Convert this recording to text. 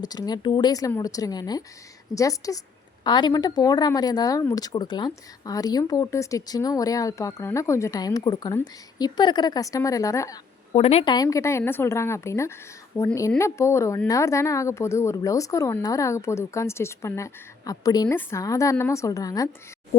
முடிச்சிருங்க, 2 டேஸில் முடிச்சிருங்கன்னு. ஜஸ்ட்டு ஆரி மட்டும் போடுற மாதிரி இருந்தாலும் முடிச்சு கொடுக்கலாம். ஆரியும் போட்டு ஸ்டிச்சிங்கும் ஒரே ஆள் பார்க்கணுன்னா கொஞ்சம் டைம் கொடுக்கணும். இப்போ இருக்கிற கஸ்டமர் எல்லோரும் உடனே டைம் கேட்டால் என்ன சொல்கிறாங்க அப்படின்னா, என்ன இப்போ ஒரு 1 ஹவர் தானே ஆக போகுது, ஒரு ப்ளவுஸ்க்கு ஒரு 1 ஹவர் ஆக போகுது உட்காந்து ஸ்டிச் பண்ண அப்படின்னு சாதாரணமாக சொல்கிறாங்க.